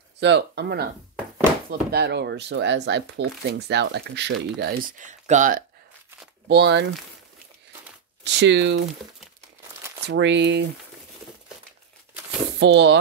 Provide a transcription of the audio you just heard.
So I'm gonna flip that over so as I pull things out, I can show you guys. Got 1, 2, 3, 4.